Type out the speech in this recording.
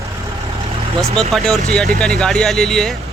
वसमत फाट्यावरची या ठिकाणी गाडी आलेली आहे.